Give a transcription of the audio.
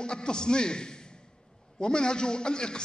التصنيف ومنهج الإقصاء.